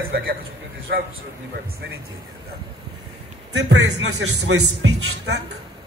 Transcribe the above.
Так, я хочу говорить жалко, что не сновидение, да. Ты произносишь свой спич так,